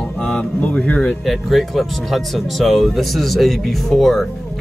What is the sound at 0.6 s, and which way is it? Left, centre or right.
Speech, left.